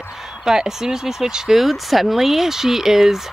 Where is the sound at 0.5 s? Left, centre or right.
Centre.